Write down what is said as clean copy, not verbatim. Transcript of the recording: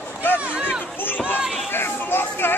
Guys, you need to pull him off the fence.